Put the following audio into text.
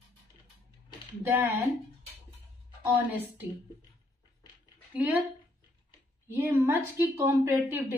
than honesty. Clear? ये much की comparative.